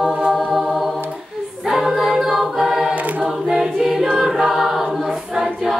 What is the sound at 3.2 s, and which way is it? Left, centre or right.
Choir, centre.